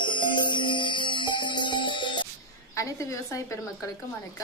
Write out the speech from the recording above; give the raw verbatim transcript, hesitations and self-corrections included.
அனைத்து விவசாய பெருமக்களுக்கும் வணக்கம்.